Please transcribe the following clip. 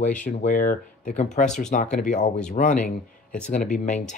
Where the compressor is not going to be always running, it's going to be maintained.